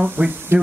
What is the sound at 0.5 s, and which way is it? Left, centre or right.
Speech, right.